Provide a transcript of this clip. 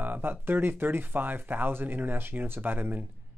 About 30,000, 35,000 international units of vitamin